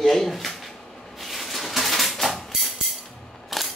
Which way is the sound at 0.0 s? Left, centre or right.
Centre.